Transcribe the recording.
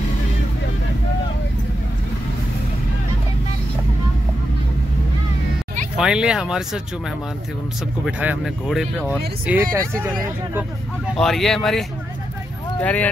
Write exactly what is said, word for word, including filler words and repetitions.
Finally हमारे साथ जो मेहमान थे उन सबको बिठाया हमने घोड़े पे, और एक ऐसे जने हैं जिनको, और ये हमारी प्यारी।